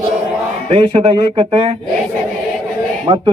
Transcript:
ದೇಶದ ಏಕತೆ ಮತ್ತು.